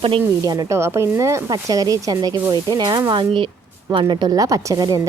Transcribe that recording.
Opening video ആണ് കേട്ടോ. അപ്പോൾ ഇന്ന് പച്ചക്കറി ചന്തയ്ക്ക് പോയിട്ട് ഞാൻ വാങ്ങി വന്നിട്ടുള്ള പച്ചക്കറി.